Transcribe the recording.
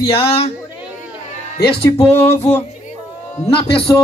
Enviar este povo na pessoa.